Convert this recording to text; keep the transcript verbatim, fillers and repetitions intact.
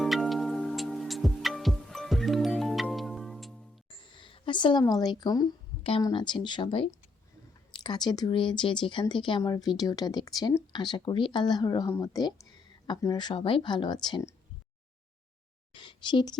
আসসালামু আলাইকুম, কেমন আছেন সবাই? কাছে দূরে যে যেখান থেকে আমার ভিডিওটা দেখছেন, আশা করি আল্লাহর রহমতে আপনারা সবাই ভালো আছেন। শীত।